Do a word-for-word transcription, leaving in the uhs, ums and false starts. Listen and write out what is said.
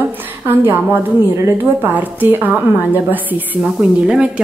Andiamo ad unire le due parti a maglia bassissima, quindi le mettiamo.